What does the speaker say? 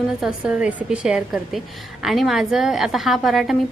असं recipe share करते. आणि माझं आता हा पराठा मी.